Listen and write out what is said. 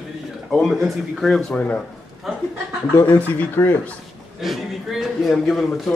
Oh, I'm at MTV Cribs right now. Huh? I'm doing MTV Cribs. MTV Cribs? Yeah, I'm giving them a tour.